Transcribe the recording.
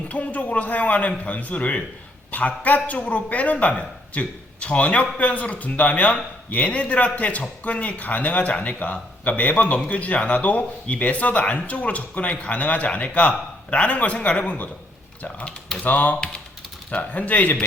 공통적으로 사용하는 변수를 바깥쪽으로 빼놓는다면, 즉 전역 변수로 둔다면 얘네들한테 접근이 가능하지 않을까. 그러니까 매번 넘겨주지 않아도 이 method 안쪽으로 접근이 가능하지 않을까라는 걸 생각을 해본 거죠. 자, 그래서 자, 현재 이제